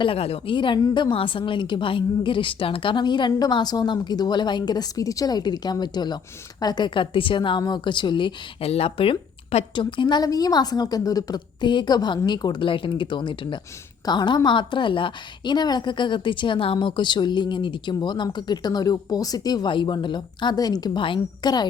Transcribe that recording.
മണ്ഡലകാലവും ഈ 2 മാസങ്ങൾ എനിക്ക് ഭയങ്കര ഇഷ്ടമാണ്. കാരണം ഈ 2 മാസവും നമുക്കിതുപോലെ ഭയങ്കര സ്പിരിച്വലായിട്ടിരിക്കാൻ പറ്റുമല്ലോ. വിളക്കൊക്കെ കത്തിച്ച് നാമമൊക്കെ ചൊല്ലി എല്ലായ്പ്പോഴും പറ്റും. എന്നാലും ഈ മാസങ്ങൾക്ക് എന്തോ ഒരു പ്രത്യേക ഭംഗി കൂടുതലായിട്ട് എനിക്ക് തോന്നിയിട്ടുണ്ട്. കാണാൻ മാത്രമല്ല, ഇങ്ങനെ വിളക്കൊക്കെ കത്തിച്ച് നാമമൊക്കെ ചൊല്ലി ഇങ്ങനെ ഇരിക്കുമ്പോൾ നമുക്ക് കിട്ടുന്നൊരു പോസിറ്റീവ് വൈബുണ്ടല്ലോ, അത് എനിക്ക് ഭയങ്കരമായിട്ട്.